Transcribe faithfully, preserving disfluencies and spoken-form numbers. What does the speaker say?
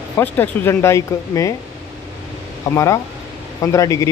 First extrusion die में हमारा पंद्रह डिग्री।